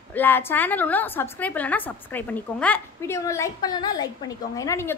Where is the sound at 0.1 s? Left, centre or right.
Centre.